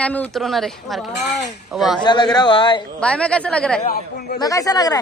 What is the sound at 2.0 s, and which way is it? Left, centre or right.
Speech, centre.